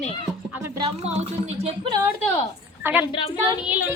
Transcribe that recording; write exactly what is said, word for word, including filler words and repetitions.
అక్కడ డ్రమ్ అవుతుంది, చెప్పు నోటితో. అక్కడ డ్రమ్ లో నీళ్ళు.